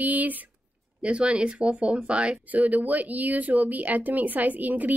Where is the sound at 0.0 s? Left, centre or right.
Right.